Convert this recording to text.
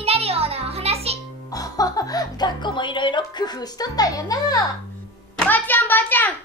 なるようなお話。学校もいろいろ工夫しとったんやな。ばあちゃんばあちゃん。